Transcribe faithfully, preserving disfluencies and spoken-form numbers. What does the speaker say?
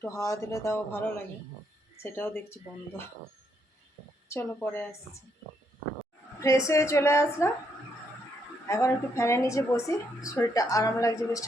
একটু হাওয়া দিলে তাও ভালো লাগে, সেটাও দেখছি বন্ধ। চলো পরে আসছি। ফ্রেশ হয়ে চলে আসলাম, এখন একটু ফ্যানের নিচে বসি, শরীরটা আরাম লাগছে বেশ।